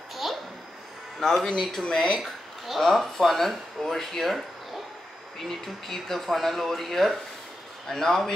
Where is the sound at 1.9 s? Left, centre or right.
Centre.